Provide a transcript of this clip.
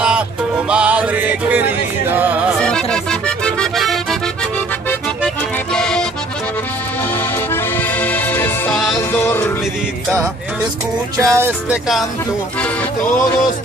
Oh madre querida. Si estás dormidita, escucha este canto que todos.